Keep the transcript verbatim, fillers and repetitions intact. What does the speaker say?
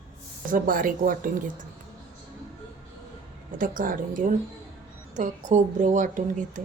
असं बारीक वाटून घेतलं. आता काढून घेऊन तर खोबरं वाटून घेते.